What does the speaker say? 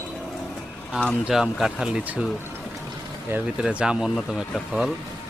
আম, জাম, কাঁঠাল, লিচু, এর ভিতরে জাম অন্যতম একটা ফল।